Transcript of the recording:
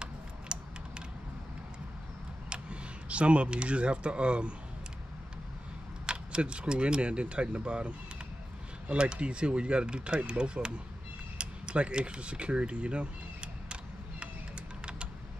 Some of them you just have to set the screw in there and then tighten the bottom. I like these here where you got to do tighten both of them. It's like extra security, you know?